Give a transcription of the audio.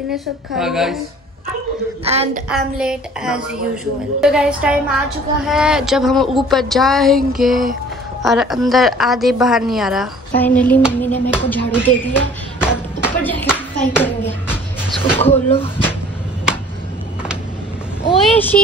ने सब खा लिया and I am late as usual. तो गाइस टाइम आ चुका है जब हम ऊपर जाएंगे और अंदर आधे बाहर नहीं आ रहा। फाइनली मम्मी ने मेरे को झाड़ू दे दिया, अब ऊपर जाके सफाई करेंगे। इसको खोलो। ओए।